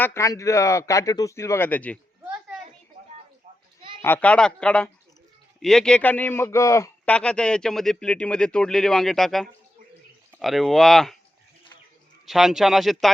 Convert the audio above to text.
काटे टोचतील बघा त्याचे. हा, काढा काढा एक एकाने. मग टाका त्या याच्यामध्ये, प्लेटीमध्ये तोडलेले वांगे टाका. अरे वा, छान छान असे.